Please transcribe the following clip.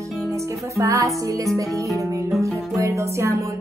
Imagines que fue fácil despedirme, los recuerdos se amontonan.